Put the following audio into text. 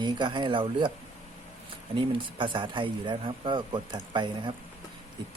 นี้ก็ให้เราเลือก อันนี้มันภาษาไทยอยู่แล้วนะครับ ก็กดถัดไปนะครับ ติด